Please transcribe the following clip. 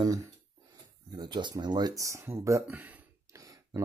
I'm going to adjust my lights a little bit. And